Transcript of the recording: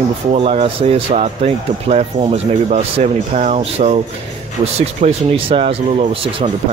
Before, like I said, so I think the platform is maybe about 70 pounds. So with 6 plates on each side, it's a little over 600 pounds.